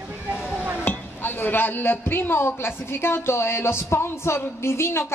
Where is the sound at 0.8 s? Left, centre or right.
Left.